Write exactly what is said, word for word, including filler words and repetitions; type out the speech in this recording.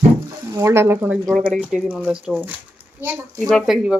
Mould ಎಲ್ಲ ಕೊಂಡು ಇದ್ರೊಳಗಡೆ ಇಟ್ಟಿದ್ದೀನಿ ಒಂದಷ್ಟು. ಏನು? ಇದ್ರೊಳಗೆ ತೆಗಿ ಇವಾಗ.